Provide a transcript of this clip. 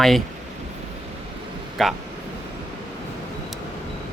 กะ